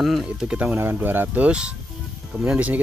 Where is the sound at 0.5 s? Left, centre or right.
Centre.